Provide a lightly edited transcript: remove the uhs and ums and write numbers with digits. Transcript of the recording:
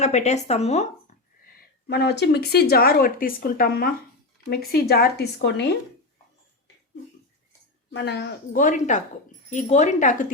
పెట్టేస్తాము. మనం వచ్చి mixie jar ఒకటి తీసుకుంటామమ్మా. మిక్సీ జార్ తీసుకొని మన గోరింటాకు, ఈ గోరింటాకు.